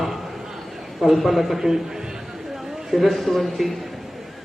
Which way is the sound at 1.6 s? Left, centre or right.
Centre.